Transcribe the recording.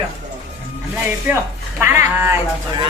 हामीलाई हेप्यो। पारा।